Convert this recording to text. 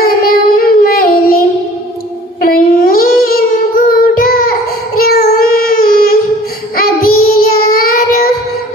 മാനം മലി മഞ്ഞിൻ കൂടാരം അതിലാരോ.